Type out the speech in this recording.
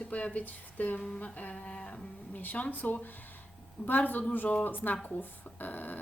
Pojawić w tym miesiącu. Bardzo dużo znaków.